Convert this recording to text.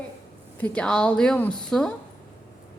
Peki ağlıyor musun?